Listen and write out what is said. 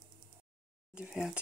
Fertig.